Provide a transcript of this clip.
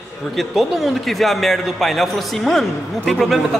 Porque todo mundo que vê a merda do painel falou assim, mano, não tem problema, tá